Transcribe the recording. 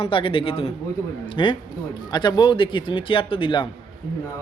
তাকে দেখি তুমি। বইতে পারবি। হ্যাঁ, আচ্ছা বউ দেখি, তুমি চেয়ার তো দিলাম। না।